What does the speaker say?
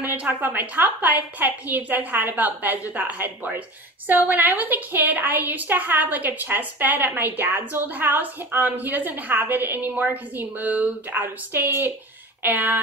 I'm going to talk about my top 5 pet peeves I've had about beds without headboards. So when I was a kid, I used to have like a chest bed at my dad's old house. He doesn't have it anymore because he moved out of state. And